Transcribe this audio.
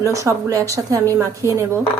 সবগুলো একসাথে আমি মাখিয়ে নেব।